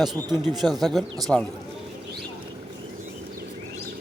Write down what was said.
দিনাজপুর 20 সাথে থাকবেন। আসসালামু আলাইকুম।